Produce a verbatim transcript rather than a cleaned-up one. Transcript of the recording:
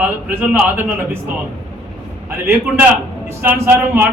ప్రజల్లో ఆదరణ లభిస్తూ ఉంది. అది లేకుండా ఇష్టానుసారం.